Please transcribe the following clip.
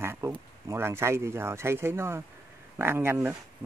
Hạt luôn. Mỗi lần xay thì giờ xay thấy nó ăn nhanh nữa.